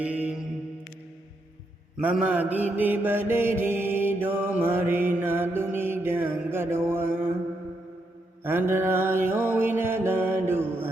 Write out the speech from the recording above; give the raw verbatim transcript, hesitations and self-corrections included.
မမတိတိပတိတိတောမာရိနာသုနိတံကတဝံအန္တရာယောဝိနတန္တု။